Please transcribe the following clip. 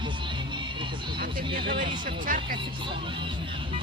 А ты мне говоришь, овчарка сексуальна.